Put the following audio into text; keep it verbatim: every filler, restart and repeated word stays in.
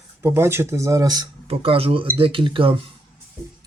Побачите, зараз покажу декілька.